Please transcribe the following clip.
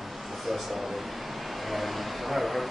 The first album. I don't know,